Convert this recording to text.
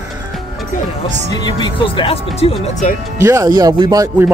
Okay, you'll be close to Aspen too on that side. Yeah, we might.